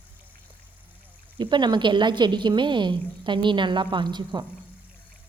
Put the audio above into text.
இப்போ நமக்கு எல்லா செடிக்குமே தண்ணி நல்லா பாஞ்சிக்கும்.